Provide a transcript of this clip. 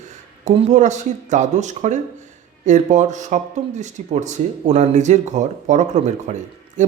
কুম্ভ রাশির দ্বাদশ ঘরে, এরপর সপ্তম দৃষ্টি পড়ছে ওনার নিজের ঘর পরাক্রমের ঘরে।